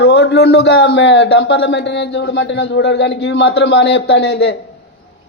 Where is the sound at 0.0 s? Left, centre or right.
Left.